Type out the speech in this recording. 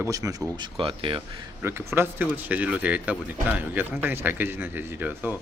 해보시면 좋으실 것 같아요. 이렇게 플라스틱 재질로 되어 있다 보니까 여기가 상당히 잘 깨지는 재질이어서.